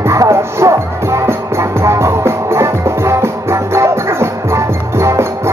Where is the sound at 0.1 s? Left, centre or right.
Right.